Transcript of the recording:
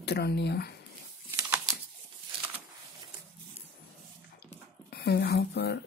नियम। यहाँ पर।